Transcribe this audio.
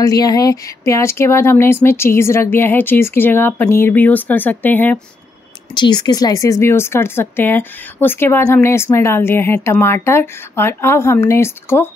दिया है। प्याज के बाद हमने इसमें चीज़ रख दिया है। चीज़ की जगह आप पनीर भी यूज़ कर सकते हैं, चीज़ के स्लाइसेस भी यूज़ कर सकते हैं। उसके बाद हमने इसमें डाल दिए हैं टमाटर और अब हमने इसको